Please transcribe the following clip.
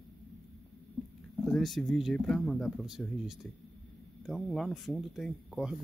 Fazendo esse vídeo aí pra mandar pra você o registro aí. Então lá no fundo tem córrego.